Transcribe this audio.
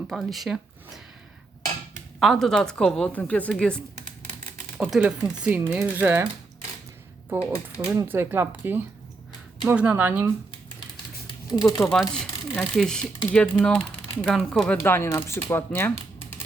Pali się. A dodatkowo ten piecyk jest o tyle funkcyjny, że po otworzeniu tej klapki można na nim ugotować jakieś jednogarnkowe danie na przykład, nie?